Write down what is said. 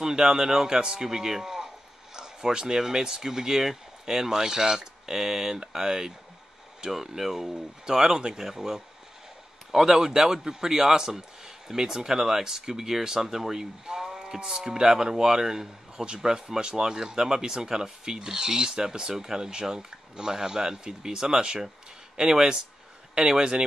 Swim down there, they don't got scuba gear. Fortunately, I haven't made scuba gear and Minecraft, and I don't know. No, I don't think they ever will. Oh, that would be pretty awesome. They made some kind of like scuba gear or something where you could scuba dive underwater and hold your breath for much longer. That might be some kind of Feed the Beast episode kind of junk. They might have that in Feed the Beast. I'm not sure. Anyways.